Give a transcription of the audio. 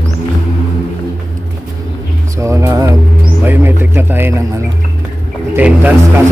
So na biometric na tayo ng attendance. Kaso